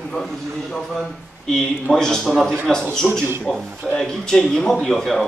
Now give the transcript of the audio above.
Konnten sie nicht opfern. I Mojżesz to natychmiast odrzucił. W Egipcie nie mogli ofiarować.